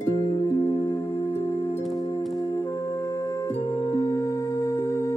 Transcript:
(no speech)